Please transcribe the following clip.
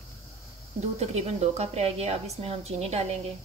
दूध तकरीबन 2 कप रह गया। अब इसमें हम चीनी डालेंगे।